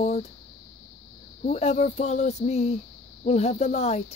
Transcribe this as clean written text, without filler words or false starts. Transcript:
Lord. Whoever follows me will have the light.